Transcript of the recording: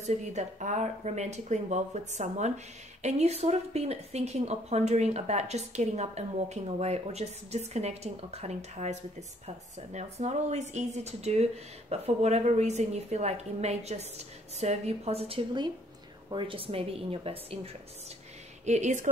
Of you that are romantically involved with someone and you've sort of been thinking or pondering about just getting up and walking away or just disconnecting or cutting ties with this person. Now, it's not always easy to do, but for whatever reason you feel like it may just serve you positively or it just may be in your best interest. It is